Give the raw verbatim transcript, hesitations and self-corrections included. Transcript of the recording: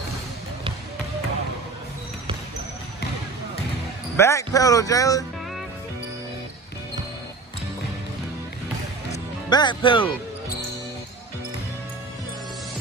Back pedal, Jalen. Back pedal.